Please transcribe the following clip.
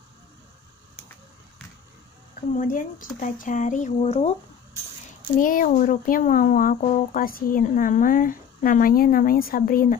Kemudian kita cari huruf. Ini hurufnya mau aku kasih namanya Sabrina.